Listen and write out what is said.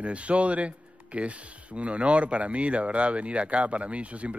En el Sodre, que es un honor para mí, la verdad, venir acá, para mí, yo siempre